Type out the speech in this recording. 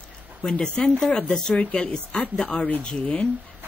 When the center of the circle is at the origin,